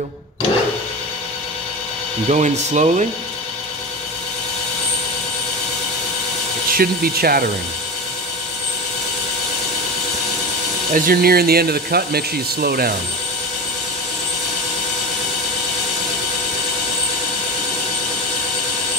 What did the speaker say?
And go in slowly. It shouldn't be chattering. As you're nearing the end of the cut, make sure you slow down.